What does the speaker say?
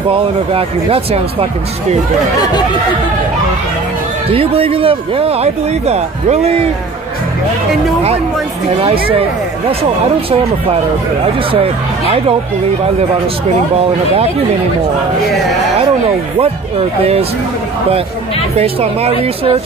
Ball in a vacuum. That sounds fucking stupid. Do you believe you live? Yeah, I believe that. Really? And no one wants to hear And I say, it. That's all. I don't say I'm a flat earther. I just say I don't believe I live on a spinning ball in a vacuum anymore. Yeah. I don't know what Earth is, but based on my research,